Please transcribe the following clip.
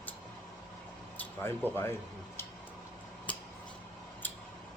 Kain po, kain.